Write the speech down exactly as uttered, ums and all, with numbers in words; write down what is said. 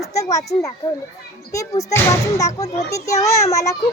पुस्तक वाचून दाखवले. ते पुस्तक वाचून दाखवत होते तेव्हा आम्हाला खूप.